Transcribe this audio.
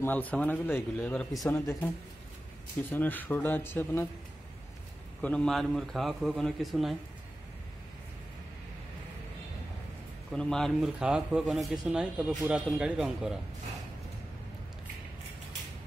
মাল সামানাগুলো এগুলো। এবার পিছনে দেখেন, পিছনের শোটা হচ্ছে আপনার কোনো মারমুর খাওয়া খোয়া কোনো কিছু নাই, কোনো মারমুর খাওয়া খোয়া কোনো কিছু নাই, তবে পুরাতন গাড়ি রং করা।